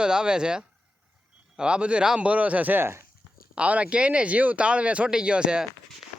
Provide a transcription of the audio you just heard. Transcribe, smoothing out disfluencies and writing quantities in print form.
આવે છે. હવે આ બધું રામ ભરોસે છે. આવરા કે ને જીવ તાળવે છોટી ગયો છે.